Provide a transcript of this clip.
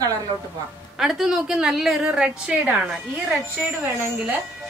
കളറിലോട്ട് പോവാം. അടുത്ത് നോക്കി നല്ലൊരു റെഡ് ഷെയ്ഡാണ്. ഈ റെഡ് ഷെയ്ഡ് വേണമെങ്കിൽ